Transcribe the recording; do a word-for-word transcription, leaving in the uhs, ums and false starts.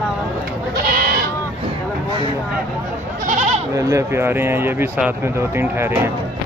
ले ले प्यारे हैं, ये भी साथ में दो तीन ठहरे हैं।